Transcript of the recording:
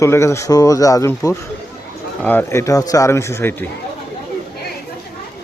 চলে গেছে সোজা আজমপুর। আর এটা হচ্ছে আর্মি সোসাইটি।